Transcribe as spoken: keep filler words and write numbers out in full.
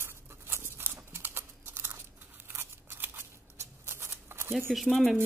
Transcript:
Jak już mamy